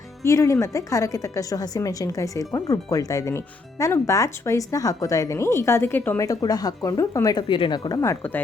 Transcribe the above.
ಈರುಳ್ಳಿ ಮತ್ತು ಖಾರಕ್ಕೆ ತಕ್ಕಷ್ಟು ಹಸಿಮೆಣಸಿನ್ಕಾಯಿ ಸೇರ್ಕೊಂಡು ರುಬ್ಕೊಳ್ತಾ ಇದ್ದೀನಿ. ನಾನು ಬ್ಯಾಚ್ ವೈಸ್ನ ಹಾಕೋತಾ ಇದ್ದೀನಿ. ಈಗ ಅದಕ್ಕೆ ಟೊಮೆಟೊ ಕೂಡ ಹಾಕ್ಕೊಂಡು ಟೊಮೆಟೊ ಪ್ಯೂರಿನ ಕೂಡ ಮಾಡ್ಕೋತಾ.